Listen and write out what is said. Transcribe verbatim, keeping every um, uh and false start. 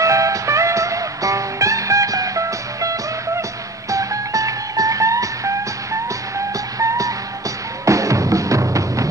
(no speech)